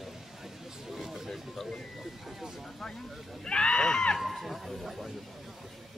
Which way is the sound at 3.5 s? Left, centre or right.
Left.